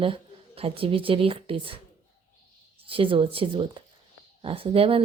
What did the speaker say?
खाची बिचारी एकटीच शिजवत शिजवत. असं द्या.